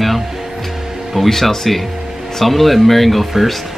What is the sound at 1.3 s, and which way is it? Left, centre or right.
Speech, centre.